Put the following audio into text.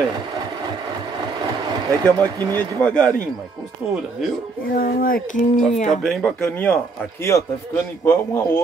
É que a maquininha é devagarinho, mas costura, viu? É uma maquininha. Vai ficar bem bacaninha, ó. Aqui, ó, tá ficando igual uma